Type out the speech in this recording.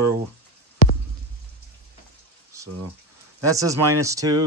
So that says -2.